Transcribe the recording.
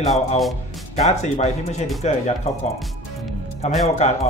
เราเอาการ์ด4ใบที่ไม่ใช่ trigger ยัดเข้ากล่อง ทำให้โอกาสออก